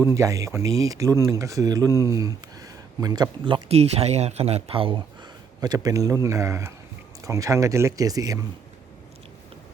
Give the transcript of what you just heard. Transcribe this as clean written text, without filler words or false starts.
รุ่นใหญ่กว่านี้อีกรุ่นหนึ่งก็คือรุ่น เหมือนกับล็อกกี้ใช้ขนาดเพา ก็จะเป็นรุ่น ของช่างก็จะเรียก JCM.